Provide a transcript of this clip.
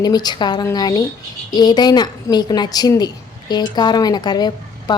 ఎండుమిర్చి కారం కానీ ఏదైనా మీకు నచ్చింది ఏ కారమైనా కరివేపాకు.